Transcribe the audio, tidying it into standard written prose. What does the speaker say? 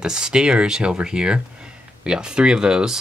The stairs over here, we got 3 of those.